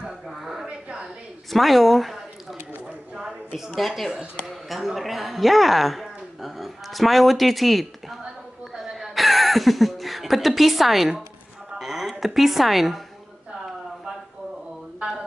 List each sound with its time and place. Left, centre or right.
0.3 s speech: centre
0.7 s a woman's voice: right
1.5 s a woman's voice: centre
3.5 s a woman's voice: centre